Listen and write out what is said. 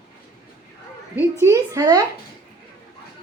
দিচ্ছিস? হ্যাঁ রে।